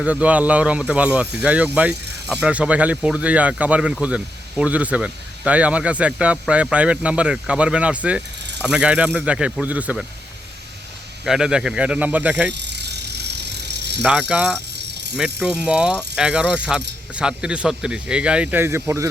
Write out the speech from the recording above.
দোয়া আল্লাহর রহমতে ভালো আছি। যাই হোক ভাই, আপনারা সবাই খালি 4 কাভার ভ্যান খোঁজেন 407। তাই আমার কাছে একটা প্রাইভেট নাম্বারের কাভার ভ্যান আসছে। আপনার গাড়িটা আপনার দেখাই, 407 গাড়িটা দেখেন, গাড়িটার নাম্বার দেখাই, ঢাকা মেট্রো ম 11 7 37 36। এই গাড়িটা এই যে 4।